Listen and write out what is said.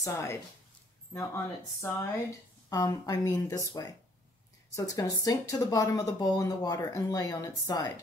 Side. Now on its side, I mean this way. So it's going to sink to the bottom of the bowl in the water and lay on its side.